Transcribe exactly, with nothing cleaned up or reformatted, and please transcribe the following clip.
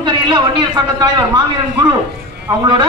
தெரியல, வன்னியர் சங்க தலைவர் மாவீரன் குரு அவங்களோட.